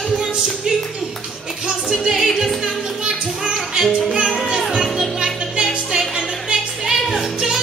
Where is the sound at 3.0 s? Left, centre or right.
Centre.